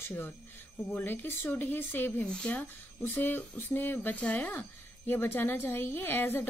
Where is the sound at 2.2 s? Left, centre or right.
Centre.